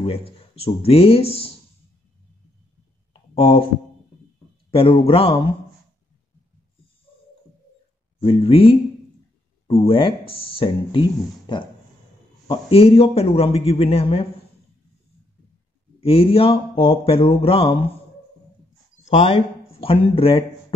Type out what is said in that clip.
2x. So base of parallelogram will be 2x centimeter. और area of parallelogram भी given है हमें, area of parallelogram 500।